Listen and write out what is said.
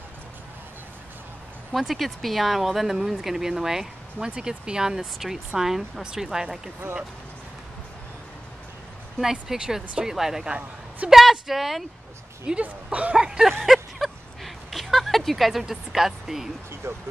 Once it gets beyond, well then the moon's going to be in the way. Once it gets beyond the street sign or street light, I can see it. Nice picture of the street light I got. Sebastian! You just farted. God, you guys are disgusting. Kiko.